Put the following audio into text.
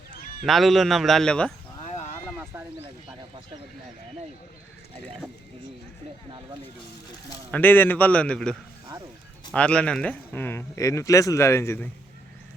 నాలుగులో ఉన్నప్పుడు ఆడలేవా? ఆర్ల మస్తాడింది అది ఫస్ట్ కొట్టినది అయినా అది ఇది ఇప్పుడే నాలుగు వాళ్ళు ఇది తెచ్చినామని. అంటే ఇది ఎన్ని పళ్ళు ఉంది ఇప్పుడు? ఆరు. ఆరులోనే ఉంది. ఎన్ని ప్లేసులు సాధించింది?